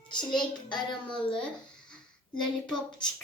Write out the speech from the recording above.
Çilek aromalı lollipop.